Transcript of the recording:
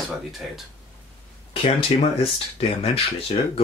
Sexualität. Kernthema ist der menschliche